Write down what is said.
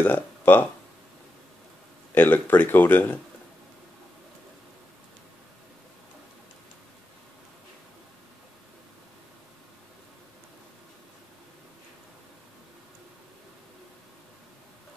That, but it looked pretty cool doing it.